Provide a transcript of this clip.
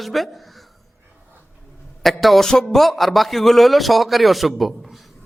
আসবে? একটা অসভ্য, আর বাকিগুলো হলো সহকারী অসভ্য।